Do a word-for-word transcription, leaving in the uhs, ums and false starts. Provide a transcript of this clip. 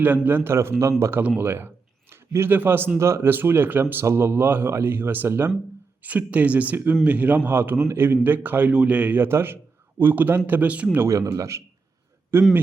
İlgilendirilen tarafından bakalım olaya. Bir defasında Resul-i Ekrem sallallahu aleyhi ve sellem süt teyzesi Ümmü Hiram Hatun'un evinde kayluleye yatar, uykudan tebessümle uyanırlar. Ümmü